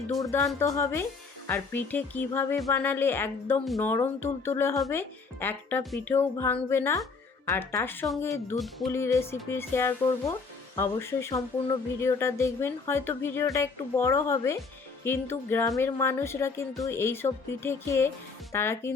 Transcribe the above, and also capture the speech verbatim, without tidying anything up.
দুর্দান্ত হবে। আর পিঠে কিভাবে বানালে একদম নরম তুলতুলে হবে, একটা পিঠেও ভাঙবে না। আর তার সঙ্গে দুধ পুলি রেসিপি শেয়ার করব। অবশ্যই সম্পূর্ণ ভিডিওটা দেখবেন। হয়তো ভিডিওটা একটু বড় হবে, কিন্তু গ্রামের মানুষরা কিন্তু এইসব পিঠে খেয়ে তারা কিন্তু।